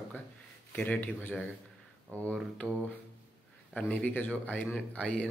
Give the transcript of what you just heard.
आपका करियर ठीक हो जाएगा। और तो नेवी का जो INS।